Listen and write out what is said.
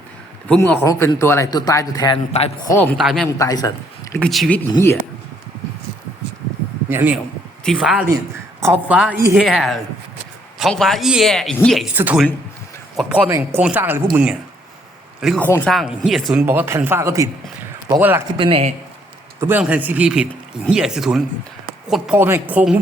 พวกมึงเอาของเป็นตัวอะไรตัวตายตัวแทนตายพ่อมึงตายแม่มึงตายสัตว์นี่คือชีวิตไอ้เหี้ย เนี่ยที่ฟ้าเนี่ยขอบฟ้าอีเหี้ย ท้องฟ้าอีเหี้ยไอ้เหี้ยไอ้สถุน กดพ่อแม่งโครงสร้างอะไรพวกมึงเนี่ย อันนี้คือโครงสร้างไอ้เหี้ยศูนย์บอกว่าแผ่นฟ้าก็ผิด บอกว่าหลักที่เป็นใน กระเบื้องแผ่นซีพีผิดไอ้เหี้ยสถุนโคตรพ่อแม่งโครง